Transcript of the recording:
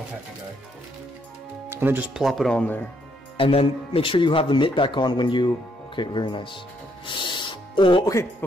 And then just plop it on there. And then make sure you have the mitt back on when you... Okay, very nice. Oh, okay.